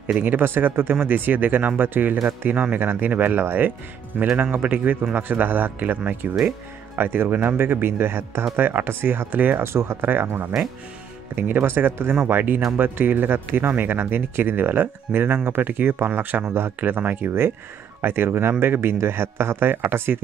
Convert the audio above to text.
ඉතින් ඊට පස්සේ ගත්තොත් එimhe 202 number three wheel එකක් තියෙනවා. මේක නම් තියෙන්නේ වැල්ලවායේ. මිල නම් අපිට කිව්වේ 3,10,000ක් කියලා තමයි කිව්වේ. අයිතිකරුගේ නම්බර් එක 077 840 84 99. ඉතින් ඊට පස්සේ ගත්තොත් එimhe YD number three wheel එකක් තියෙනවා. මේක නම් තියෙන්නේ කිරිඳිවල. මිල නම් අපිට කිව්වේ 5,90,000ක් කියලා තමයි කිව්වේ. අයිතිකරුගේ නම්බර් එක 077.